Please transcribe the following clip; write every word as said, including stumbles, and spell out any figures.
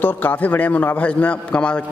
और काफ़ी बढ़िया मुनाफा इसमें कमा सकते हैं।